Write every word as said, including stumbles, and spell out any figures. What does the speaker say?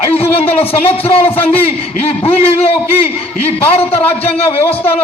ఐదు వందల సంవత్సరాల సంధి ఈ భూమిలోకి ఈ భారత రాజ్యాంగ వ్యవస్థ.